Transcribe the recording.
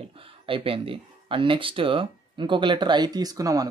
అయిపోయింది. And next ఇంకొక letter I తీసుకున్నాం.